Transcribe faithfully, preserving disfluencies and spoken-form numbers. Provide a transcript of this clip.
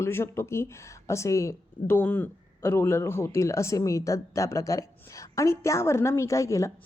बोलू शकतो की असे दोन रोलर होतील असे मिळतात त्या प्रकारे. आणि त्यावरनं मी काय केलं.